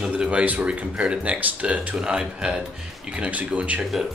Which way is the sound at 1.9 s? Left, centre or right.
Centre.